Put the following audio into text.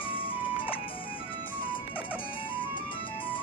(no speech)